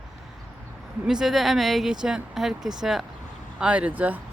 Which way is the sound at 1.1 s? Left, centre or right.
Centre.